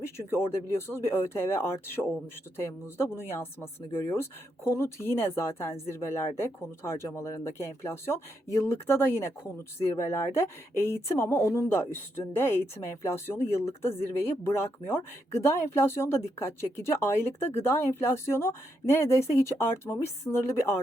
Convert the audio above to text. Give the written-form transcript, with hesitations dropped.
Çünkü orada biliyorsunuz bir ÖTV artışı olmuştu Temmuz'da. Bunun yansımasını görüyoruz. Konut yine zaten zirvelerde, konut harcamalarındaki enflasyon. Yıllıkta da yine konut zirvelerde. Eğitim ama onun da üstünde. Eğitim enflasyonu yıllıkta zirveyi bırakmıyor. Gıda enflasyonu da dikkat çekici. Aylıkta gıda enflasyonu neredeyse hiç artmamış, sınırlı bir